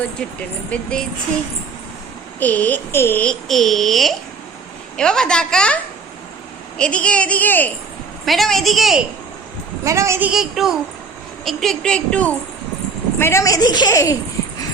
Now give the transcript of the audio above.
ঝুটন বেঁধেছি। এ এ এ এ বাবা দাকা, এদিকে এদিকে ম্যাডাম, এদিকে ম্যাডাম, এদিকে একটু একটু একটু একটু ম্যাডাম এদিকে।